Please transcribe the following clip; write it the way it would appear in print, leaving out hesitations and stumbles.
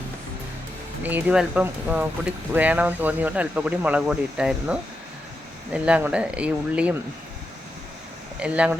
എരിവ് അല്പം കൂടി വേണമെന്ന് തോന്നിയതുകൊണ്ട് അല്പം കൂടി മുളക് പൊടി ഇട്ടായിരുന്നു. എല്ലാം കൂടെ ഈ ഉള്ളിയും എല്ലാം കൂടി.